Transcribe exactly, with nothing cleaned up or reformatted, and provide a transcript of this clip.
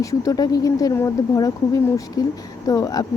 সুতোটাকে কিন্তু এর মধ্যে ভরা খুবই মুশকিল। তো আপনি।